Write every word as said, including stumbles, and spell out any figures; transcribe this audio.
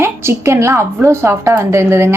சிக்கன்லாம் அவ்வளோ சாஃப்டாக வந்திருந்ததுங்க.